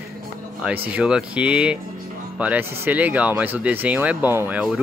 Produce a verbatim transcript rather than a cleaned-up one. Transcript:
Ó, esse jogo aqui parece ser legal, mas o desenho é bom. É o